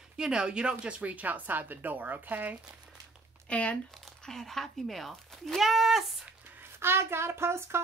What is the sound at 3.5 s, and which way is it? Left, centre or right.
Speech, left.